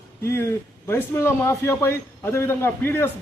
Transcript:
ఈ రైస్ మిల్ల మాఫియాపై, అదేవిధంగా పీడిఎస్.